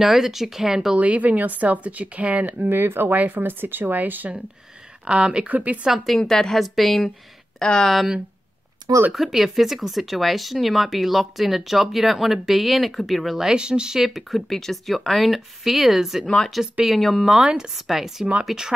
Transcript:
Know that you can, believe in yourself that you can move away from a situation. It could be something that has been, well, it could be a physical situation. You might be locked in a job you don't want to be in. It could be a relationship. It could be just your own fears. It might just be in your mind space. You might be trapped.